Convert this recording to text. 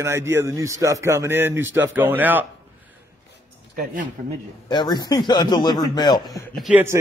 An idea of the new stuff coming in, new stuff going out. It's got M for midget. Everything's undelivered mail. You can't say.